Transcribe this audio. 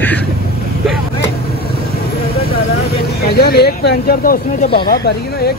भाईजान एक पंचर था, उसने जब हवा भरी ना एक।